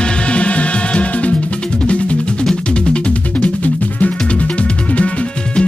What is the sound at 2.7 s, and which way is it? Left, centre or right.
Music, left.